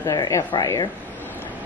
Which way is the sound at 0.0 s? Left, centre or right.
Left.